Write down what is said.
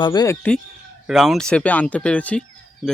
ভাবে একটি রাউন্ড শেপে আনতে পেরেছি।